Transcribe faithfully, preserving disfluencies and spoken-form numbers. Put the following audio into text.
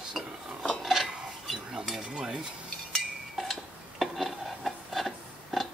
So, put it around the other way.